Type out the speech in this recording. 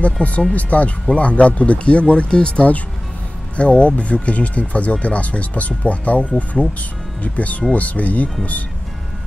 Da construção do estádio. Ficou largado tudo aqui, agora que tem estádio, é óbvio que a gente tem que fazer alterações para suportar o fluxo de pessoas, veículos.